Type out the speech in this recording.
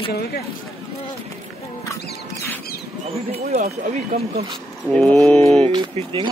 अभी कम कम। ओ। फिश देखना।